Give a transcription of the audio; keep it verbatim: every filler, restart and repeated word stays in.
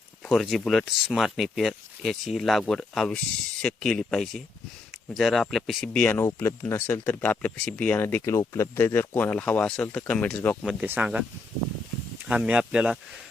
Four G bullet, smart Napier याची लागवड आवश्यक केली पाहिजे. जर आपल्यापाशी बियाणं उपलब्ध नसेल तर आपल्यापाशी बियाणं देखील उपलब्ध. जर कोणाला हवं असेल तर कमेंट्स बॉक्समध्ये सांगा, आम्ही आपल्याला.